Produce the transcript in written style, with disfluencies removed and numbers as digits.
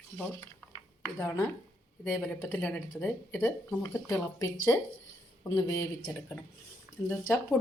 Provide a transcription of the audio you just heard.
അപ്പോൾ ഇതാണ്, ഇതേ വലുപ്പത്തിലാണ് എടുത്തത്. ഇത് നമുക്ക് തിളപ്പിച്ച് ഒന്ന് വേവിച്ചെടുക്കണം. എന്താ വെച്ചാൽ.